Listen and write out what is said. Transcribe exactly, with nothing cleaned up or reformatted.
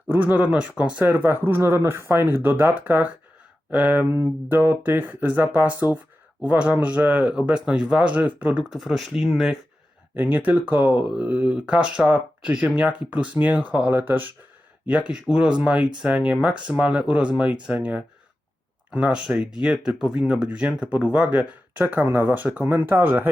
Różnorodność w konserwach, różnorodność w fajnych dodatkach do tych zapasów. Uważam, że obecność warzyw, produktów roślinnych, nie tylko kasza czy ziemniaki plus mięcho, ale też jakieś urozmaicenie, maksymalne urozmaicenie naszej diety powinno być wzięte pod uwagę. Czekam na Wasze komentarze. Hej!